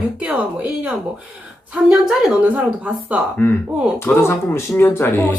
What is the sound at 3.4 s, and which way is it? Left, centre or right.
Speech, left.